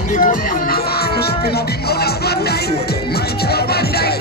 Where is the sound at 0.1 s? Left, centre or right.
Left.